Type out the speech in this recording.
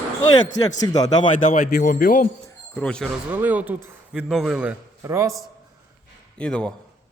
Ну, як завжди, давай, давай, бігом, бігом. Коротше, розвели отут, відновили. Раз і два.